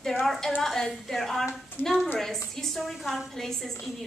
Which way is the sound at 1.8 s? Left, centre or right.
Left.